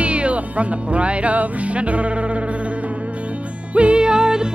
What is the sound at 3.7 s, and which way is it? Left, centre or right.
Music, right.